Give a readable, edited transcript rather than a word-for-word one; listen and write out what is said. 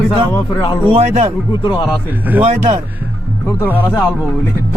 Weather. খুব দরকার আছে। ওয়েদার। খুব দরকার আছে আলবো বলে।